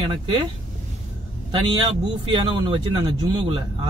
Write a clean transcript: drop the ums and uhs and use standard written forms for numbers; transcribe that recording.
எனக்கு தனியாக பூஃபியான ஒன்று வச்சுருந்தாங்க ஜிம்முக்குள்ளே.